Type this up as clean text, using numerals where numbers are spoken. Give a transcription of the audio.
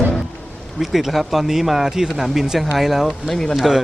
วิกฤตแล้วครับ ตอนนี้มาที่สนามบินเซี่ยงไฮ้แล้ว ไม่มีปัญหา เกิด